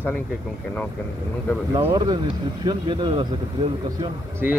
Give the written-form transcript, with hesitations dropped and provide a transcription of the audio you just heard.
Salen que con que no, que nunca. La orden de inscripción viene de la Secretaría de Educación. Sí.